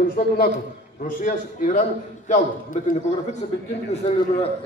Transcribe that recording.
Του ΝΑΤΟ, Ρωσίας, Ιράν και άλλων. Με την υπογραφή της επικίνδυνης.